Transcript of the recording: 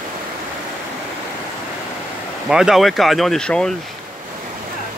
Ma donn aou in karné an éshanj.